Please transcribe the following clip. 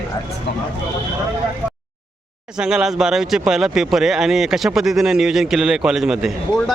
काय सांगाल, आज 12वीचे पहिला पेपर आहे आणि कशा पद्धतीने नियोजन केलेलं आहे कॉलेजमध्ये?